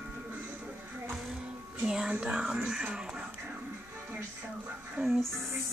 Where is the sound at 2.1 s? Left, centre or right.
Centre.